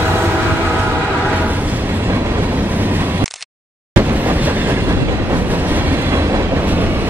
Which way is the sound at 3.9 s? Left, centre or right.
Right.